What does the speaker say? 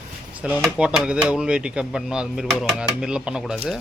சில வந்து கோட்டம் இருக்குது, உள் வெயிட்டு கம் பண்ணணும், அதுமாரி வருவாங்க. அதுமாரிலாம் பண்ணக்கூடாது.